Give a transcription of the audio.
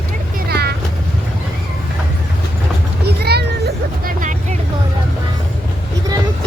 ಆಟಾಡ್ತೀರಾ? ಇದ್ರಲ್ಲೂ ಕುತ್ಕೊಂಡು ಆಟಾಡ್ಬೋದಮ್ಮ. ಇದ್ರಲ್ಲೂ.